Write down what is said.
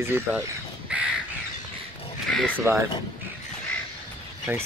Easy, but we'll survive. Thanks.